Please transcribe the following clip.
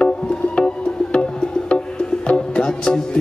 Got to be.